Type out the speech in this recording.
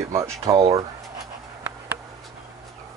Get much taller.